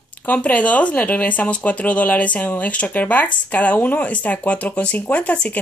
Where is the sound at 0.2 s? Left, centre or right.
Centre.